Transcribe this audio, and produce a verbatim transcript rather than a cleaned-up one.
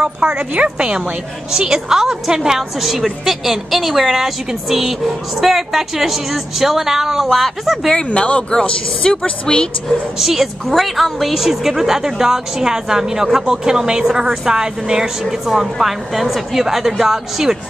Part of your family. She is all of ten pounds, so she would fit in anywhere, and as you can see, she's very affectionate. She's just chilling out on a lap. Just a very mellow girl. She's super sweet. She is great on leash. She's good with other dogs. She has um, you know, a couple of kennel mates that are her size in there. She gets along fine with them, so if you have other dogs, she would